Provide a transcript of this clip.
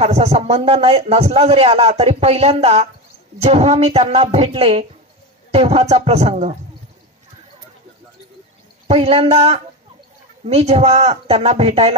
फारसा संबंध नाही नसला जरी आला तरी पहिल्यांदा जेव्हा मी त्यांना भेटले तेव्हाचा प्रसंग. पहिल्यांदा मी जेव्हा त्यांना भेटायला.